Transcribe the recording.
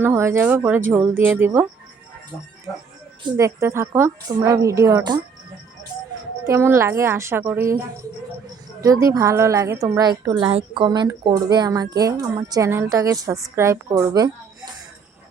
হয়ে যাবে, পরে ঝোল দিয়ে দিব। দেখতে থাকো তোমরা ভিডিওটা কেমন লাগে। আশা করি যদি ভালো লাগে তোমরা একটু লাইক কমেন্ট করবে আমাকে, আমার চ্যানেলটাকে সাবস্ক্রাইব করবে।